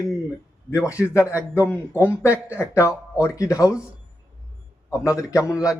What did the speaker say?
দেবাশিসদার একদম কম্প্যাক্ট একটা orchid house. আপনাদের কেমন লাগলো?